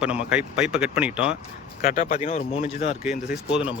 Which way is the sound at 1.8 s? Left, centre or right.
Left.